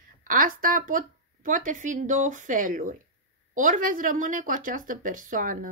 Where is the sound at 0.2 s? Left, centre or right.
Right.